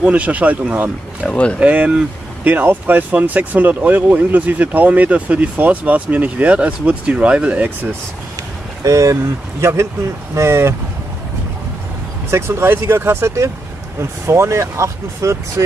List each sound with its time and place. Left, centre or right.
0.0 s speech: centre
1.2 s speech: centre
1.6 s speech: centre
8.8 s speech: right
12.3 s speech: right